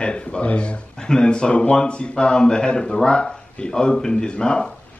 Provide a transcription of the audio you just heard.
Head first. Yeah. And then so once he found the head of the rat, he opened his mouth.